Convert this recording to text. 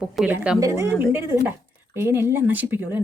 പൊക്കിയെടുക്കാൻ പോകുന്നത്. മിണ്ടരുത്, കണ്ട പേനെല്ലാം നശിപ്പിക്കുള്ളൂ.